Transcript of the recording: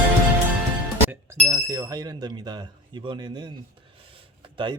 네, 안녕하세요. 하이랜더입니다. 이번에는.